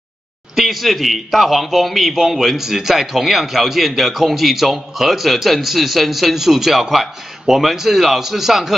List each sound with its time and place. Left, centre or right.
0.6 s a man's voice: centre